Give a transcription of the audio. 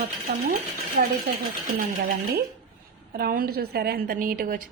మొత్తము రెడీ చేసేసుకున్నాను కదండి. రౌండ్ చూసారా ఎంత నీట్గా వచ్చింది.